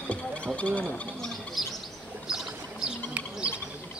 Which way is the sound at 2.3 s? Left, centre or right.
Centre.